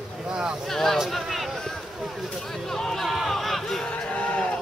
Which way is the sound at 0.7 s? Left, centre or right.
Centre.